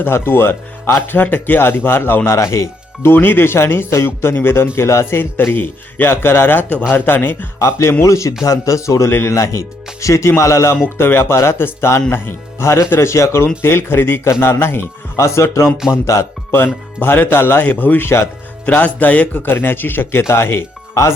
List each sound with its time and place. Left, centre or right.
0.0 s speech: left
2.3 s a man's voice: left
3.0 s speech: left
6.1 s speech: left
7.6 s speech: left
8.0 s a man's voice: left
9.0 s speech: left
9.3 s speech: left
10.8 s speech: left
13.6 s speech: left
15.2 s speech: left
15.9 s speech: left
16.5 s speech: left
18.6 s speech: left